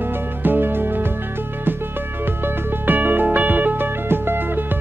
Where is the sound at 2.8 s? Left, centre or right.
Right.